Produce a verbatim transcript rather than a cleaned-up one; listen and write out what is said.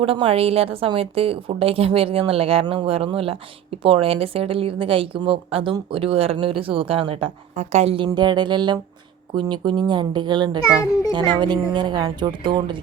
ഇവിടെ മഴയില്ലാത്ത സമയത്ത് ഫുഡ് കഴിക്കാൻ വരുന്നതെന്നല്ല, കാരണം വേറൊന്നുമല്ല, ഈ പുഴേന്റെ സൈഡിലിരുന്ന് കഴിക്കുമ്പോൾ അതും ഒരു വേറെ ഒരു സുഖമാണ് കേട്ടോ. ആ കല്ലിന്റെ ഇടയിലെല്ലാം കുഞ്ഞു കുഞ്ഞു ഞണ്ടുകളുണ്ട് കേട്ടോ. ഞാൻ അവനിങ്ങനെ കാണിച്ചു കൊടുത്തുകൊണ്ടിരിക്കും.